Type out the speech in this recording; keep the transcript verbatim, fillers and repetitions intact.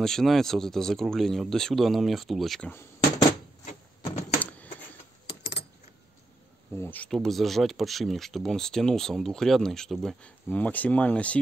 Начинается вот это закругление, вот до сюда она у меня втулочка. Вот, чтобы зажать подшипник, чтобы он стянулся, он двухрядный, чтобы максимально сильно.